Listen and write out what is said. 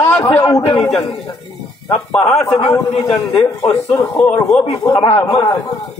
से ऊँटनी जन दे, अब पहाड़ से भी ऊँटनी जन दे और सुर्ख हो, और वो भी।